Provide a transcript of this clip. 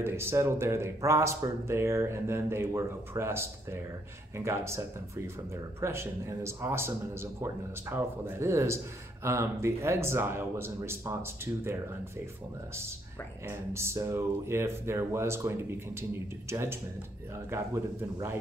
They settled there, they prospered there, and then they were oppressed there, and God set them free from their oppression. And as awesome and as important and as powerful that is, the exile was in response to their unfaithfulness. Right. And so if there was going to be continued judgment, God would have been right.